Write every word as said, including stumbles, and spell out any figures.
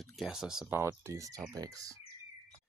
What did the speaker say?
Guesses about these topics.